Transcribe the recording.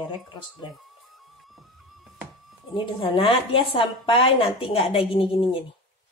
Merek Rose Brand. Ini di sana dia sampai nanti nggak ada gini-gininya nih.